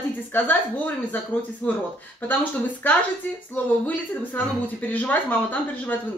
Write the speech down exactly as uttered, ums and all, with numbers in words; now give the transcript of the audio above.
Хотите сказать, вовремя закройте свой рот. Потому что вы скажете, слово вылетит, вы все равно будете переживать, мама там переживает, вы.